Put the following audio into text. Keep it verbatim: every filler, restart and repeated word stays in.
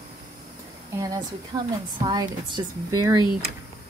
And as we come inside, it's just very